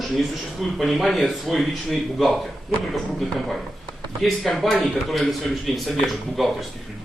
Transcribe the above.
Не существует понимания «свой личный бухгалтер», ну, только в крупных компаниях. Есть компании, которые на сегодняшний день содержат бухгалтерских людей.